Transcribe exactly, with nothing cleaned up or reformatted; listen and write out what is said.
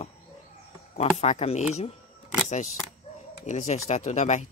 Com a faca mesmo. Essas, ele já está toda